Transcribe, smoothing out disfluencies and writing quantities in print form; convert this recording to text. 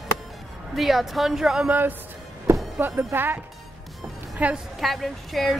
The Tundra almost, but the back has captain's chairs.